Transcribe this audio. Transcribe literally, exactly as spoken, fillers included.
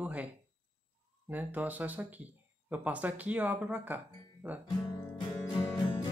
Ré, né? Então é só isso aqui. Eu passo daqui e eu abro pra cá. Tá?